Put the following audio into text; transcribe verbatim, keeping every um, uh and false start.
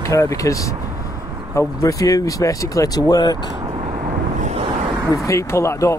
Care because I refuse basically to work with people that don't.